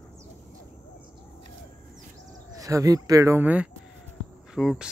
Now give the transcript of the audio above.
सभी पेड़ों में फ्रूट्स।